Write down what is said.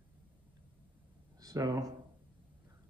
So.